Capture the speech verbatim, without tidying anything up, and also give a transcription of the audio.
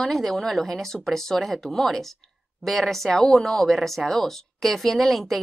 De uno de los genes supresores de tumores, B R C A uno o B R C A dos, que defienden la integridad.